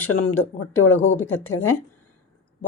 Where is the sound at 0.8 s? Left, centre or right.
Left.